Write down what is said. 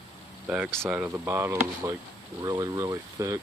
Back side of the bottle is like really, really thick.